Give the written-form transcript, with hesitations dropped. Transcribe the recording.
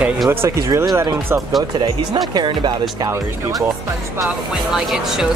Okay, he looks like he's really letting himself go today. He's not caring about his calories, people. SpongeBob, when like it shows